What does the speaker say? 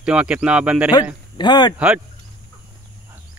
वहाँ कितना बंदर है। हट हट।